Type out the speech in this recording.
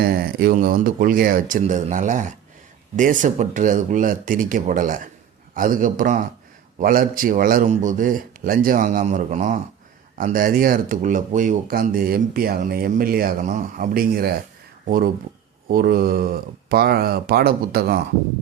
இவங்க வந்து கொள்கையாக வச்சுருந்ததுனால தேசப்பற்று அதுக்குள்ளே திணிக்கப்படலை. அதுக்கப்புறம் வளர்ச்சி வளரும்போது லஞ்சம் வாங்காமல் இருக்கணும், அந்த அதிகாரத்துக்குள்ளே போய் உட்காந்து எம்பி ஆகணும், எம்எல்ஏ ஆகணும் அப்படிங்கிற ஒரு ஒரு பாடப்புத்தகம்.